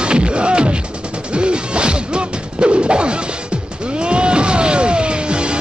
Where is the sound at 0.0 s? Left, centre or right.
Right.